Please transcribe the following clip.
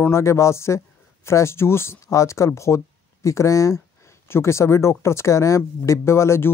Corona के बाद से फ्रेश जूस आजकल बहुत बिक रहे हैं, क्योंकि सभी डॉक्टर्स कह रहे हैं डिब्बे वाले जूस।